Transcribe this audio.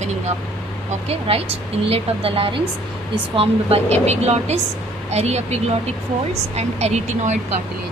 Opening up. Okay, right? Inlet of the larynx is formed by epiglottis, aryepiglottic folds and arytenoid cartilage.